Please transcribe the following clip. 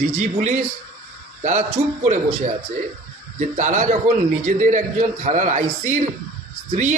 DG police তারা চুপ করে বসে আছে যে তারা যখন নিজেদের একজন থানার আইসির স্ত্রী।